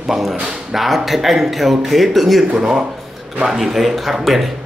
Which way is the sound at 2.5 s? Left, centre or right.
Centre.